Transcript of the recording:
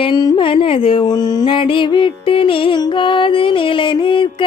என் மனது உன்னடி விட்டு நீங்காது நிலை நிற்க.